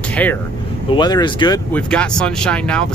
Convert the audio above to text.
Care. The weather is good. We've got sunshine now. The